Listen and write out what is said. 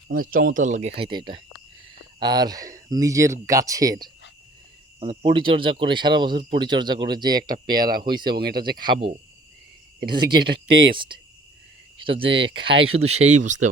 অনেক চমৎকার লাগে খাইতে এটা। আর নিজের গাছের মানে পরিচর্যা করে, সারা বছর পরিচর্যা করে যে একটা পেয়ারা হয়েছে এবং এটা যে খাবো, এটা যে কি একটা টেস্ট, সেটা যে খায় শুধু সেই বুঝতে।